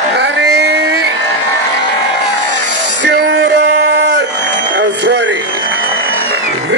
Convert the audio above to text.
आणि शिवराज, सॉरी.